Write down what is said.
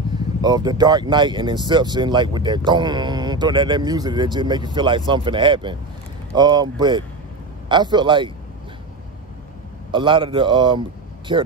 of The Dark Knight and Inception, like with that music that just make you feel like something happened. But I felt like a lot of the character.